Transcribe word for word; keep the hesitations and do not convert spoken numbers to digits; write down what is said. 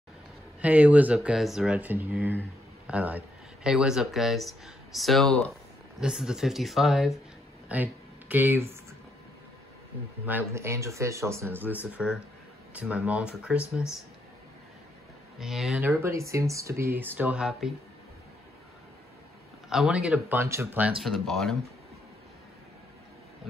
Hey, what's up guys? The Redfin here. I lied. Hey, what's up guys? So, this is the fifty-five. I gave my angelfish, also known as Lucifer, to my mom for Christmas. And everybody seems to be still happy. I want to get a bunch of plants for the bottom.